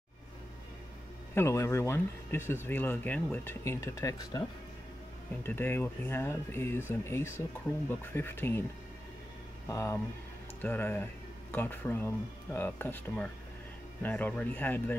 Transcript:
Hello everyone, this is Vila again with Into Tech Stuff, and today what we have is an Acer Chromebook 15 that I got from a customer, and I'd already had their